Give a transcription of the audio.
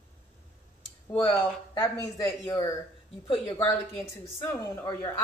Well, that means that you put your garlic in too soon, or your